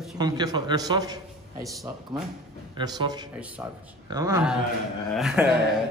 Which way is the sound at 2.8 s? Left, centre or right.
Centre.